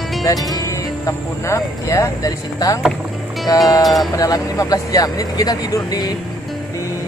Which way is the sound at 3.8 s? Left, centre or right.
Centre.